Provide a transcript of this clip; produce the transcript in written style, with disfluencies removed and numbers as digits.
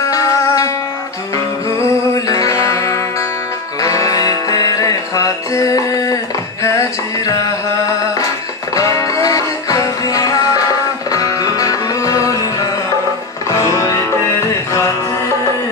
तू भूलना कोई तेरे खातिर है जी रहा, बातें कभी ना तू भूलना कोई तेरे खातिर।